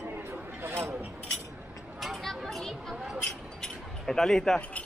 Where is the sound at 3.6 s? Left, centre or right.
Centre.